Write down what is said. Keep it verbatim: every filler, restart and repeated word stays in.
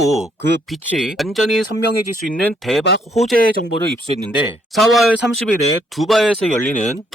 그 빛이 완전히 선명해질 수 있는 대박 호재 정보를 입수했는데, 사월 삼십 일에 두바이에서 열리는